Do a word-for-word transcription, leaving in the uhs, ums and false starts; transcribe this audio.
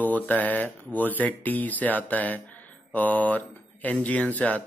होता है वो Z T E से आता है और N G N से आता।